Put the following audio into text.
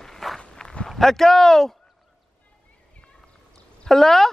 Echo! Hello?